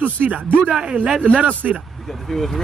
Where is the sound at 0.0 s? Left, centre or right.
Right.